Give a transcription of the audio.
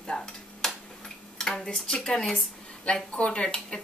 That. And this chicken is like coated.